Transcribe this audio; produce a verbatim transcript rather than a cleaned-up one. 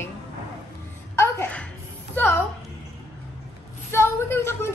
Okay, so, so we're gonna be talking.